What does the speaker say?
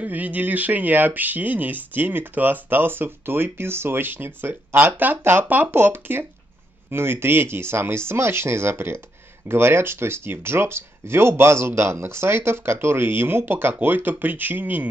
В виде лишения общения с теми, кто остался в той песочнице. А-та-та по попке. Ну и третий, самый смачный запрет. Говорят, что Стив Джобс вел базу данных сайтов, которые ему по какой-то причине.